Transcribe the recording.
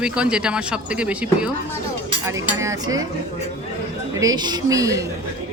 Beacon, যেটা আমার সব থেকে বেশি প্রিয়। আর এখানে আছে রেশমি।